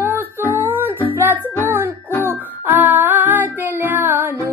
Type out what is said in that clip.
Sunt frați bun cu Ardeleanu.